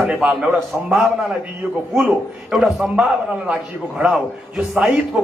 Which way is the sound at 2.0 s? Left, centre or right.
Centre.